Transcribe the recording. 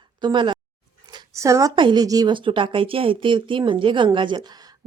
तुम्हाला सर्वात पहिली जी वस्तू टाकायची आहे ती म्हणजे गंगाजल.